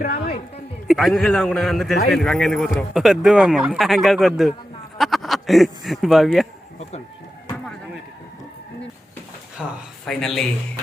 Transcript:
బ్యాంక్కి వెళ్దాం అనుకున్నా, అందరూ తెలిసిపోయింది బ్యాంక్ ఎందుకు పోతున్నావు. వద్దు అమ్మ, బ్యాంకాక్ వద్దు. భవ్య, ఫైనల్లీ.